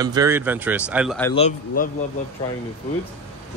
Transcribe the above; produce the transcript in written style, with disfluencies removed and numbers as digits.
I'm very adventurous. I love, love, love, love trying new foods.